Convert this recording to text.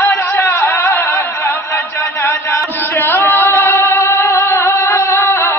شه ګرانه جانانا.